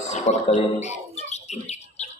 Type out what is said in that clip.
Sport kali ini.